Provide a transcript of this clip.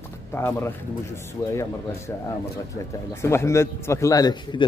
مقطعه، مرة نخدموا 2 سوايع، مرة ساعة، مرة 3، على سي محمد، تبارك الله عليك.